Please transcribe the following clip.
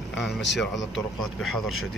الآن المسير على الطرقات بحذر شديد.